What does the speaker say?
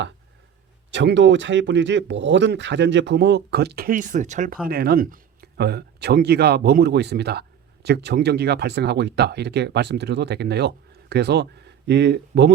정도 차이뿐이지 모든 가전제품의 겉 케이스 철판에는 전기가 머무르고 있습니다. 즉 정전기가 발생하고 있다, 이렇게 말씀드려도 되겠네요. 그래서 이